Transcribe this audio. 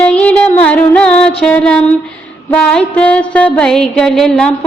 இடம் அருணாச்சலம். வாய்த்த சபைகள் எல்லாம்.